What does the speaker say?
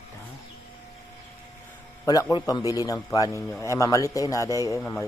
Ha? Wala ko rin pambili ng pan ninyo. Eh, mamalit tayo na, ay mamalit.